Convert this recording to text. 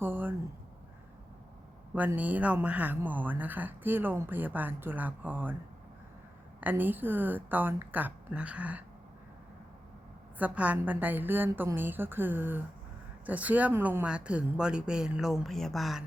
คน วันนี้เรามาหาหมอนะคะ ที่โรงพยาบาลจุฬาภรณ์ อันนี้คือตอนกลับนะคะ สะพานบันไดเลื่อนตรงนี้ก็คือ จะเชื่อมลงมาถึงบริเวณโรงพยาบาล